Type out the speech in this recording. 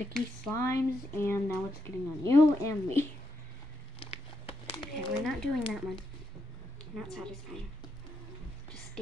Sticky slimes, and now it's getting on you and me. Okay, we're not doing that one. Not satisfying. Just.